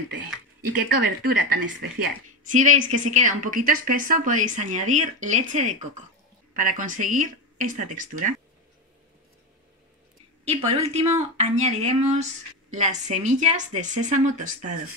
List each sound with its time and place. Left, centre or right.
0.7 s speech: right
2.5 s a woman's voice: right
10.4 s a woman's voice: centre